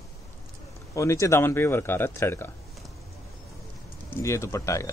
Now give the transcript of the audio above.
और नीचे दामन पे भी वर्क आ रहा है थ्रेड का। ये दुपट्टा आएगा।